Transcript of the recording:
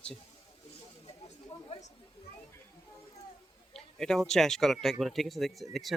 এটা হচ্ছে অ্যাশ কালারটা একবারে, ঠিক আছে, দেখছেন।